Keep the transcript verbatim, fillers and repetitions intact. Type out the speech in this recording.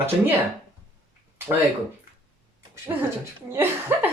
Znaczy nie. Ojejku. Musimy zacząć. Nie.